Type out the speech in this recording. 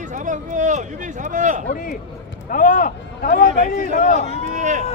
잡아 그거 유빈 잡아. 머리 나와 나와 빨리 나와. 유빈.